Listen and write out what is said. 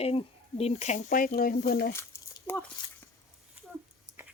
เองดินแข็งเป๊กเลยเพื่อนๆเลยว้า